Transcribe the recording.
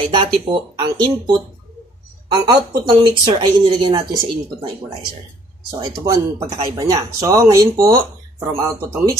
Dati po, ang output ng mixer ay inilagay natin sa input ng equalizer. So, ito po ang pagkakaiba niya. So, ngayon po, from output ng mixer,